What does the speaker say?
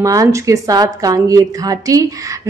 रोमांच के साथ कांगेर घाटी।